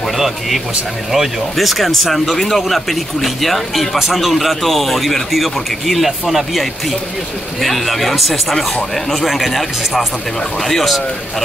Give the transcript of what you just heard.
Acuerdo, aquí pues a mi rollo, descansando, viendo alguna peliculilla y pasando un rato divertido, porque aquí en la zona VIP del avión se está mejor, ¿eh? No os voy a engañar que se está bastante mejor. Adiós.